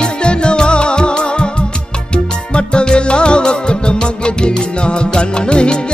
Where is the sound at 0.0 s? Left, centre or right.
Left.